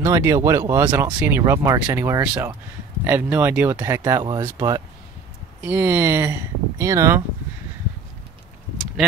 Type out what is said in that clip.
No idea what it was. I don't see any rub marks anywhere, so I have no idea what the heck that was, but you know.